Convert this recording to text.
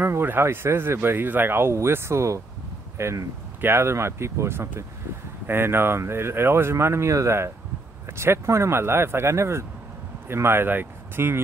Remember how he says it, but he was like, "I'll whistle and gather my people" or something. And it always reminded me of that a checkpoint in my life. Like I never, in my like teen